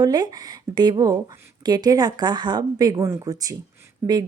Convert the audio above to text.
হলে দেব কেটে রাখা হাফ বেগুন কুচি।